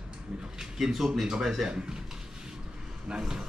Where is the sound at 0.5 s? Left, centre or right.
Centre.